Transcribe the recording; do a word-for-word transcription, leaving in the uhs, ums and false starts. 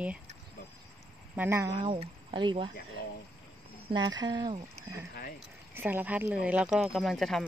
มะนาวอะไรอีกวะ นาข้าว สารพัดเลยแล้วก็กำลังจะทำ